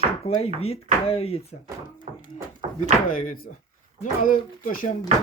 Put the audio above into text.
Що клей відклеюється. Відклеюється. Ну, але то ще для